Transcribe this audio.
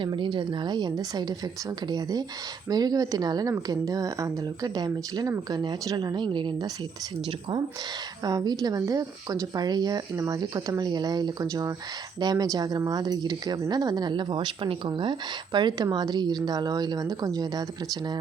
ரெமடின்றதுனால எந்த சைடு எஃபெக்ட்ஸும் கிடையாது. மெழுகுவத்தினால நமக்கு எந்த அந்தளவுக்கு டேமேஜ் இல்லை. நமக்கு நேச்சுரலான இன்க்ரீடியன்ட் தான் சேர்த்து செஞ்சுருக்கோம். வீட்டில் வந்து கொஞ்சம் பழைய இந்த மாதிரி கொத்தமல்லி இலை இல்லை கொஞ்சம் டேமேஜ் ஆகிற மாதிரி இருக்குது அப்படின்னா அதை வந்து நல்லா வாஷ் பண்ணிக்கோங்க. பழுத்த மாதிரி இருந்தாலோ இல்லை வந்து கொஞ்சம் ஏதாவது பிரச்சனை.